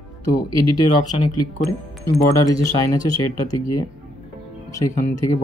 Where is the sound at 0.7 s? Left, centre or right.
Centre.